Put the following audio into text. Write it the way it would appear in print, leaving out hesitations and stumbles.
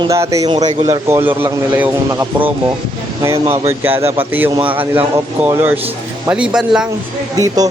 Dati yung regular color lang nila yung naka-promo. Ngayon mga birdkada, pati yung mga kanilang off colors. Maliban lang dito.